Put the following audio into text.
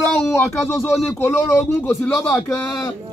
Ọlọ́run ọ̀kan ṣoṣo ni, kò lórogún, kò sí lọ́bà kan.